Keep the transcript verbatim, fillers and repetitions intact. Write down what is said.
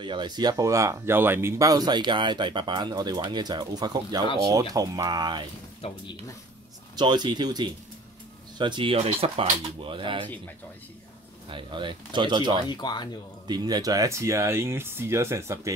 又嚟試一鋪啦，又嚟麵包世界第八版，我哋玩嘅就係 Overcooked，有我同埋導演啊，再次挑戰。上次我哋失敗而回，我哋今次唔係再次啊，係我哋再再再玩呢關啫喎。點啫？再一次啊！已經試咗成十幾。